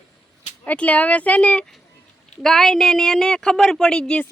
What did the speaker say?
એટલે હવે છે ને ગાયને ને એને ખબર પડી ગઈ.